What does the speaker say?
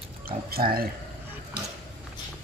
Kapsay.